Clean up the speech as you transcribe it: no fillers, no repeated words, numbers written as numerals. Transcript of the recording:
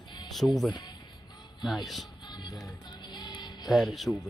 Soothing. Nice. Very. Very soothing.